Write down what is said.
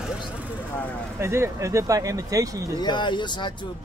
Is it by invitation you just go? Yeah, you just had to.